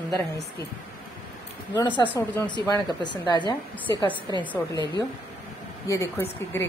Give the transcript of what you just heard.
सुंदर है इसकी। जो सा सूट जो सी बाण का पसंद आ जाए उससे का स्क्रीनशॉट ले लियो। ये देखो इसकी ग्रे।